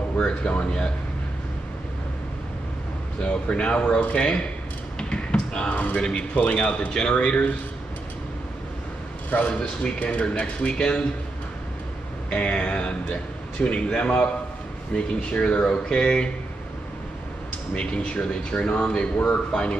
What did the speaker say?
Where it's going yet. So for now we're okay. I'm going to be pulling out the generators probably this weekend or next weekend and tuning them up, making sure they're okay, making sure they turn on, they work, finding